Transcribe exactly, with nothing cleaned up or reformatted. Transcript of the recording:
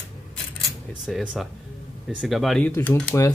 Esse, essa, esse gabarito junto com essa.